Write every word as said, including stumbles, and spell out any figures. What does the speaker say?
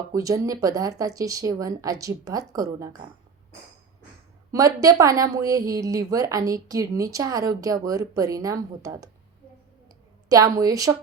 तंबाखूजन्य पदार्थाचे सेवन अजिबात करू नका. मद्यपानामुळेही लिव्हर आणि किडनीच्या आरोग्यावर परिणाम होतात. त्यामुळे शक्य.